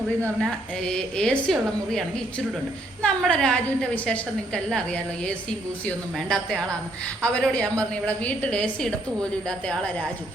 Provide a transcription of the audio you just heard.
മുറി എന്ന് പറഞ്ഞാൽ AC ഉള്ള മുറിയാണെങ്കിൽ ഇച്ചിരി ഉണ്ട്. നമ്മുടെ രാജുവിന്റെ വിശേഷം നിങ്ങൾക്കെല്ലാം അറിയാമല്ലോ. AC-യും കൂസിയും ഒന്നും വേണ്ടാത്ത ആളാണ്. അവരോട് ഞാൻ പറഞ്ഞു, ഇവിടെ വീട്ടിൽ AC ഇടത്തു പോലും ഇല്ലാത്ത ആളാണ് രാജു.